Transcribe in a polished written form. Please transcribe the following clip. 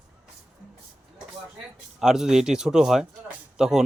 আর যদি এটি ছোট হয় তখন।